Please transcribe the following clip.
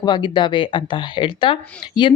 ವಾಗಿದ್ದಾವೆ ಅಂತ ಹೇಳ್ತಾ.